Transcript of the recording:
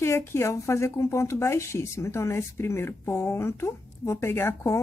E aqui, ó, vou fazer com ponto baixíssimo. Então, nesse primeiro ponto, vou pegar com